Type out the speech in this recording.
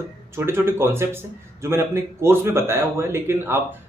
छोटे छोटे कॉन्सेप्ट्स हैं जो मैंने अपने कोर्स में बताया हुआ है, लेकिन आप